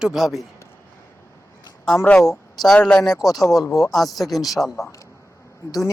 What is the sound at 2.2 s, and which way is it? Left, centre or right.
Speech, centre.